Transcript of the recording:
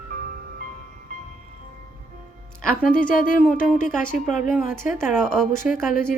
আপনাদের যাদের মোটামুটি কাশির প্রবলেম আছে তারা অবশ্যই কালো জিরা।